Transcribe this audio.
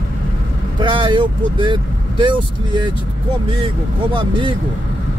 Para eu poder ter os clientes comigo, como amigo.